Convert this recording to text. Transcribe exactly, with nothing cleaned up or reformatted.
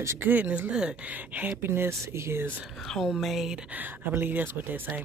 Goodness, look. Happiness is homemade. I believe that's what they say.